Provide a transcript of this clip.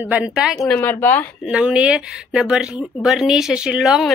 Ban pack namar ba nangne na Byrni sha Shillong.